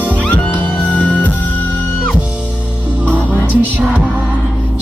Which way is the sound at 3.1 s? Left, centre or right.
Left.